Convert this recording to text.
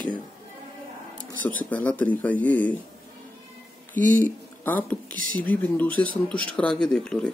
हैं। सबसे पहला तरीका ये कि आप किसी भी बिंदु से संतुष्ट करा के देख लो।